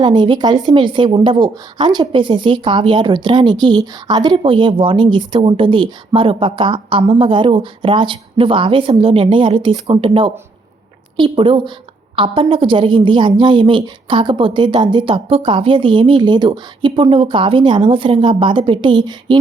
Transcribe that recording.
అనేవి కలిసిమెలిసే ఉండవు అని చెప్పేసేసి కావ్య రుద్రానికి అదిరిపోయే వార్నింగ్ ఇస్తూ ఉంటుంది. మరోపక్క అమ్మమ్మ గారు, రాజ్ నువ్వు ఆవేశంలో నిర్ణయాలు తీసుకుంటున్నావు. ఇప్పుడు అపర్ణకు జరిగింది అన్యాయమే, కాకపోతే దాని తప్పు కావ్యది ఏమీ లేదు. ఇప్పుడు నువ్వు కావ్యని అనవసరంగా బాధపెట్టి.